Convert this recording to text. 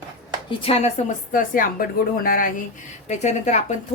ही छान असं मस्त असे आंबट गोड होणार आहे. त्याच्यानंतर आपण.